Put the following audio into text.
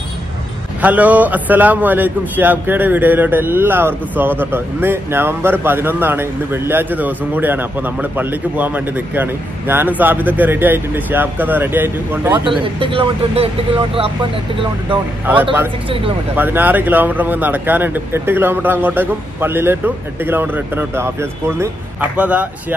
Hello അസ്സലാമു അലൈക്കും. ഷിയാബ്ക്കയുടെ വീഡിയോയിലോട്ട് എല്ലാവർക്കും സ്വാഗതം കേട്ടോ. ഇന്ന് നവംബർ 11 ഇന്ന് വെള്ളിയാഴ്ച ദിവസം കൂടിയാണ്. അപ്പൊ നമ്മൾ പള്ളിക്ക് പോകാൻ വേണ്ടി നിൽക്കുകയാണ്. ഞാനും സാബിതൊക്കെ റെഡി ആയിട്ടുണ്ട്. ഷിയാബ്ക്ക റെഡി ആയിട്ട് കൊണ്ടിരിക്കുന്നുണ്ട്. 8 കിലോമീറ്റർ ഉണ്ട്. 8 kilometre up and 8 kilometre down. 16 kilometre. 16 kilometre നമുക്ക് നടക്കാനുണ്ട്. 8 കിലോമീറ്റർ അങ്ങോട്ടേക്കും പള്ളിയിലേട്ടും 8 കിലോമീറ്റർ റിട്ടേൺ കിട്ടും ആഫിയ സ്കൂളിൽ നിന്ന്. അപ്പൊ അതാ.